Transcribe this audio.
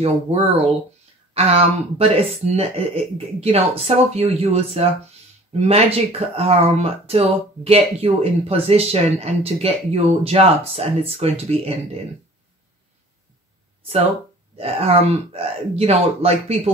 Your world. But it's, you know, some of you use magic to get you in position and to get you jobs, and it's going to be ending. So, like people.